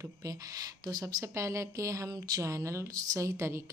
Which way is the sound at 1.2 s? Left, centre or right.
Right.